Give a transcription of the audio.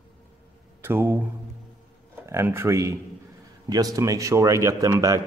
2 and 3, just to make sure I get them back.